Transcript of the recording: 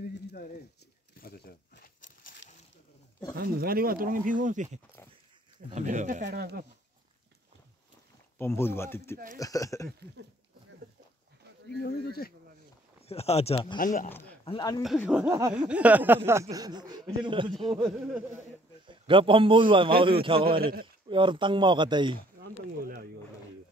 अच्छा, अच्छा। हाँ, गाड़ी वा तुरंग फिर से। पम्बो हुआ tip tip. अच्छा। गा पम्बो हुआ माउ क्या हो रे। यार तंग माओ कतई।